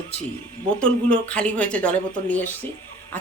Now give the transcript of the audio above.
বোতলগুলো খালি হয়েছে, জলের বোতল নিয়ে এসেছি।